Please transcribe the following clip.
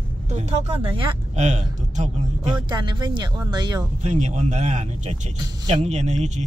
Tụi thâu con đấy á. Tụi thâu con. Ô cha nó phải nhớ ôn đấy rồi. Phải nhớ ôn đấy à, nó chạy chạy chẳng gì này chỉ.